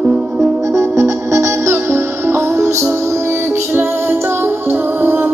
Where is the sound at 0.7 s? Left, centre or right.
Right.